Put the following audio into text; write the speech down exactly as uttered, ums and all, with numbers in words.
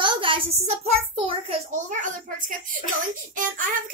Hello guys, this is a part four because all of our other parts kept going, and I have.